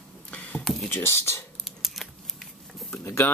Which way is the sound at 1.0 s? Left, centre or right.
Left.